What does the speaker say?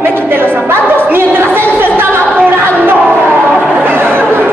Me quité los zapatos mientras él se estaba apurando.